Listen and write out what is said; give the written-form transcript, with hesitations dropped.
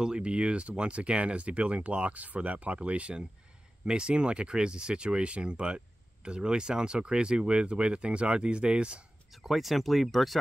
Be used once again as the building blocks for that population. It may seem like a crazy situation, but does it really sound so crazy with the way that things are these days? So quite simply, Berkshire